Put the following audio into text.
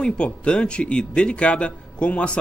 Importante e delicada como a saúde.